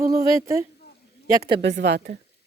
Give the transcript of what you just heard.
Ловити? Як тебе звати?